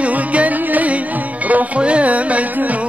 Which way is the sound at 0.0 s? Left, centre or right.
Right.